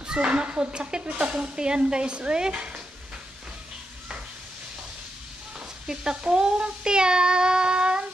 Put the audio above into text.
Busog na ko. Sakit bitaw akong tiyan, guys, eh. Sakit akong tiyan.